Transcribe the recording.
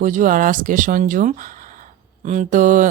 পুজো আর আজকে সংযম। তো।